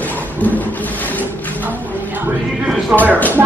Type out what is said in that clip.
What did you do to Sawyer?